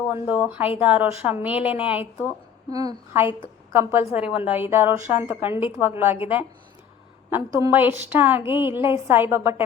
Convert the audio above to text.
ಒಂದು 5-6 ವರ್ಷ ಮೇಲೇ ಆಯಿತು. ಆಯಿತು, ಕಂಪಲ್ಸರಿ ಒಂದು 5-6 ವರ್ಷ ಅಂತೂ ಖಂಡಿತವಾಗ್ಲೂ ಆಗಿದೆ. ನಂಗೆ ತುಂಬ ಇಷ್ಟ ಆಗಿ ಇಲ್ಲೇ ಸಾಯಿಬಾಬಾ.